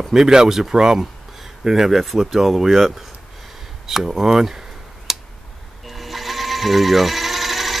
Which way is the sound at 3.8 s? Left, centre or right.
Centre.